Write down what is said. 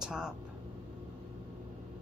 Top.